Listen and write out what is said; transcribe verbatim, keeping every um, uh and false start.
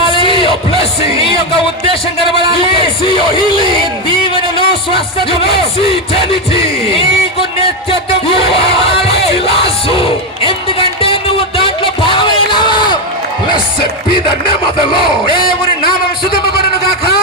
See your blessing. నీ యొక్క ఉద్దేశం కనబడాలి. You can see your healing. దీవెనలు, స్వస్థతలు. You can see eternity. నీకు నిత్యత్వం You are కనబడాలి. Patilasu. ఎందుకంటే నువ్వు దాంట్లో భాగమైనావు. Blessed be the name of the Lord. దేవుని నామం స్తుతింపబడును గాక.